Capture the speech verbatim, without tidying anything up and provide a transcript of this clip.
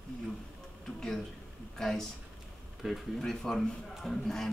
You together, you guys Prayed for you. Pray for me, and I am.